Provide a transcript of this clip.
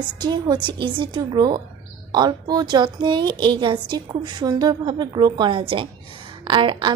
গাছটি হচ্ছে easy to grow, অল্প যত্নেই এই গাছটি খুব সুন্দরভাবে গ্রো করা যায়। আর।